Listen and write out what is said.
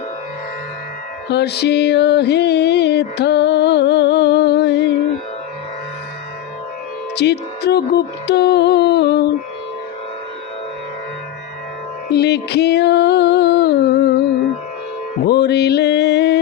হাসিয়া হেথায়। চিত্রগুপ্ত লিখিয়া ভরিলে।